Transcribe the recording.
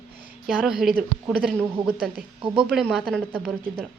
ಯಾರೋ ಹೇಳಿದರು ಕುಡಿದ್ರೆ ನೋವು ಹೋಗುತ್ತಂತೆ. ಒಬ್ಬೊಬ್ಬಳೇ ಮಾತನಾಡುತ್ತಾ ಬರುತ್ತಿದ್ದಳು.